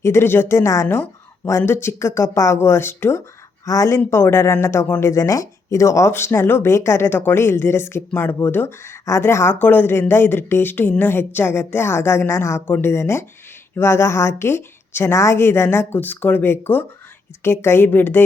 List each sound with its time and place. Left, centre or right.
0.0 s speech: left